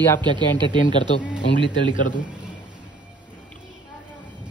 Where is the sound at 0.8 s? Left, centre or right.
Left.